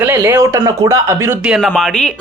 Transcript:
Layout ಅನ್ನು ಕೂಡ ಅಭಿವೃದ್ಧಿಯನ್ನ ಮಾಡಿ.